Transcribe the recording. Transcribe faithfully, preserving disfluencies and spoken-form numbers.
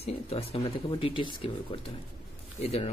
তো আজকে আমরা দেখাবো ডিটেলস কীভাবে করতে হয় এই ধরনের।